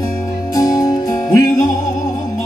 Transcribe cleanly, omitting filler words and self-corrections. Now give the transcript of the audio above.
With all